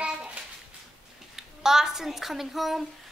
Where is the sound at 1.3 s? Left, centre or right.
Centre.